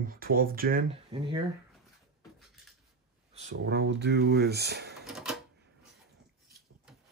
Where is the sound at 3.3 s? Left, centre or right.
Right.